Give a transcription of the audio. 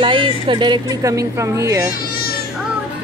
Is directly coming from here.